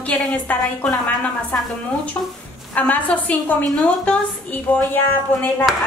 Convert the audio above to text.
Quieren estar ahí con la mano amasando mucho. Amaso 5 minutos y voy a ponerla.